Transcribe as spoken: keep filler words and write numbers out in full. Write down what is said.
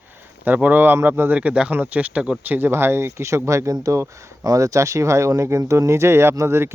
তারপরেও আমরা আপনাদেরকে দেখানোর চেষ্টা করছি যে ভাই, কৃষক ভাই কিন্তু আমাদের চাষি ভাই, উনি কিন্তু নিজেই আপনাদেরকে।